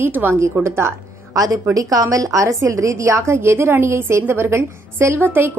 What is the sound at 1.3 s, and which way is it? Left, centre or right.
A woman's voice, right.